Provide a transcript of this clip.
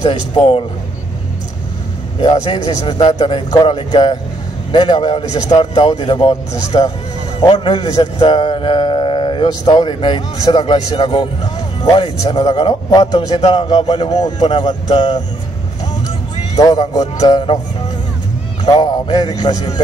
11,5. Ja siin siis nüüd näete neid korralikke neljaveolise starte Audide poolt, sest on üldiselt just Audid neid seda klassi nagu valitsenud, aga no vaatame siin täna on ka palju muud põnevat toodangut, noh, ka ameeriklasi.